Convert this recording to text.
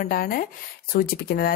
കൊണ്ടാണ് സൂചിപ്പിക്കുന്നത്.